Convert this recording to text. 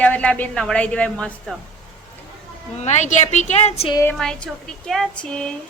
આવે એટલે આ બેન નવડાવી દેવાય મસ્ત. મારી ગેપી ક્યાં છે? મારી છોકરી ક્યાં છે?